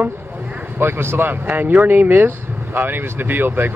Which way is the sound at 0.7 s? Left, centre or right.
Right.